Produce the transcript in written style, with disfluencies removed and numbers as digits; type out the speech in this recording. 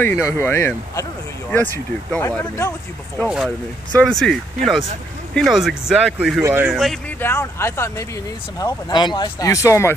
You know who I am. I don't know who you are. Yes, you do. Don't lie to me. I've never dealt with you before. Don't lie to me. So does he. He knows. He knows exactly who I am. When you waved me down, I thought maybe you needed some help, and that's why I stopped. You saw my